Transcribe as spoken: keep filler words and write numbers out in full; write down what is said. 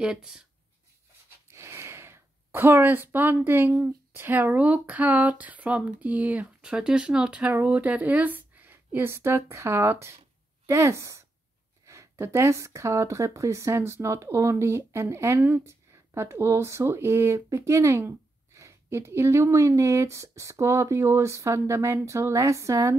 It. Corresponding tarot card from the traditional tarot, that is, is the card Death. The Death card represents not only an end, but also a beginning. It illuminates Scorpio's fundamental lesson.